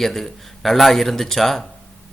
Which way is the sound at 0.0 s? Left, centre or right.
Centre.